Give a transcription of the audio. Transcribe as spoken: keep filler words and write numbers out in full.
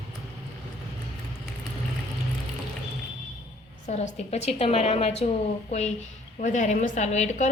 સરસથી. પછી તમારે આમાં જો કોઈ વધારે મસાલો એડ કરવો.